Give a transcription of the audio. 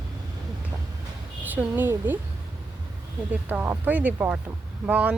ఇట్లా చున్నీ ఇది, ఇది టాప్, ఇది బాటమ్. బాగుంది.